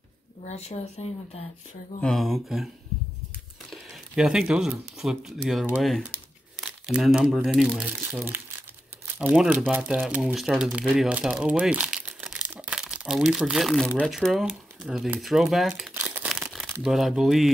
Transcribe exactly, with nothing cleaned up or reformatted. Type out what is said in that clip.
Retro thing with that circle. Oh, okay. Yeah, I think those are flipped the other way. And they're numbered anyway, so I wondered about that when we started the video. I thought, oh, wait, are we forgetting the retro or the throwback? But I believe.